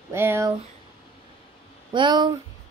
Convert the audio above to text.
Well.